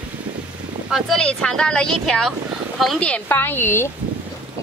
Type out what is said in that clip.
哦，这里藏到了一条红点斑鱼。